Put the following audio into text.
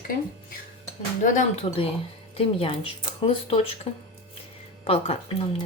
Додам туди тим'янчик, листочки. Палка нам не